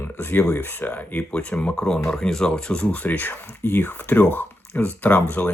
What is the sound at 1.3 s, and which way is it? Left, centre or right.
Speech, centre.